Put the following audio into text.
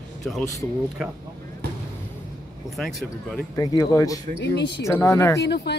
To host the World Cup. Well, thanks, everybody. Thank you, Coach. We miss you. It's an honor. Filipino fans.